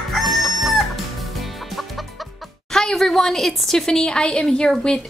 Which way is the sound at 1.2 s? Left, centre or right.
Centre.